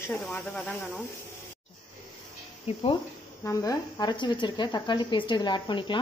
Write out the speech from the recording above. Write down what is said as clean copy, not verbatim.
இது வதங்கணும். இப்போது நம்ம அரைச்சி வச்சுருக்க தக்காளி பேஸ்ட்டு இதில் ஆட் பண்ணிக்கலாம்.